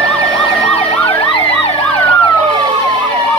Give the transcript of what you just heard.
(no speech)